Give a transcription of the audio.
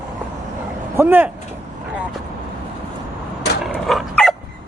혼내!